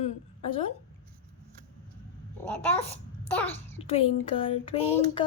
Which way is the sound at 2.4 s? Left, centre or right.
Centre.